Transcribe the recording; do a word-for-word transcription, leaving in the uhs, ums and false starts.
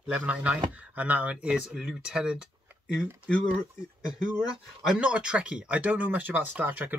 eleven ninety-nine, and that one is Lieutenant Uhura. I'm not a Trekkie. I don't know much about Star Trek.